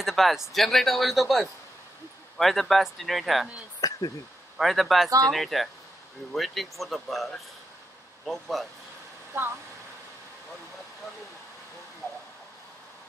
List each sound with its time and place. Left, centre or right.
0.0 s speech: centre
3.8 s a sound: left
4.6 s speech: centre
9.3 s speech: right